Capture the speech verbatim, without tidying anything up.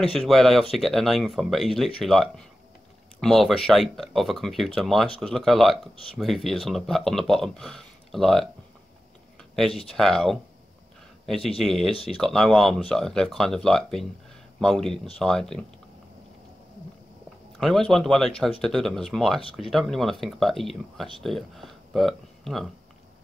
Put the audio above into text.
This is where they obviously get their name from, but he's literally like more of a shape of a computer mice, because look how like smooth he is on the back, on the bottom. Like, there's his tail, there's his ears. He's got no arms though; they've kind of like been moulded inside him. I always wonder why they chose to do them as mice, because you don't really want to think about eating mice, do you? But no.